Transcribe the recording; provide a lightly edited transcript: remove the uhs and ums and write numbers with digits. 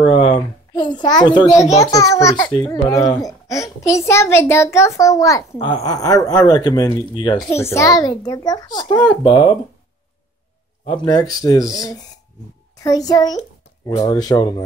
For 13 bucks, that's pretty steep, but I recommend you guys pick it up. Stop, Bub. Up next is... We already showed him that.